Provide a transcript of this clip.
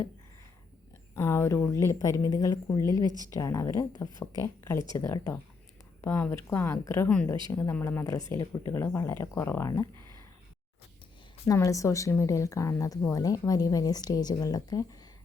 ആ ഒരു ഉള്ളിൽ പരിമിതികൾക്കുള്ളിൽ വെച്ചിട്ടാണ് അവർ ദഫൊക്കെ കളിച്ചത് കേട്ടോ. അപ്പോൾ അവർക്കും ആഗ്രഹമുണ്ട്, പക്ഷേ നമ്മളെ മദ്രസയിലെ കുട്ടികൾ വളരെ കുറവാണ്. നമ്മൾ സോഷ്യൽ മീഡിയയിൽ കാണുന്നത് പോലെ വലിയ വലിയ സ്റ്റേജുകളിലൊക്കെ.